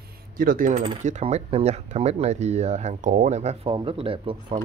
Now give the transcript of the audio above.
Chiếc đầu tiên là một chiếc Timex em nha. Timex này thì hàng cổ này em ha, form rất là đẹp luôn, form.